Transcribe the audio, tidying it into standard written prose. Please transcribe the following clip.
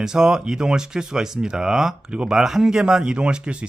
이동을 시킬 수가 있습니다. 그리고 말 한 개만 이동을 시킬 수.